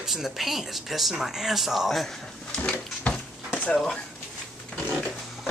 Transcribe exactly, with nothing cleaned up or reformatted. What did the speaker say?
And the paint is pissing my ass off. So.